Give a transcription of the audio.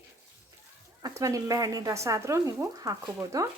ಅಥವಾ ನಿಂಬೆಹಣ್ಣಿನ ರಸ ಆದರೂ ನೀವು ಹಾಕೋಬೋದು.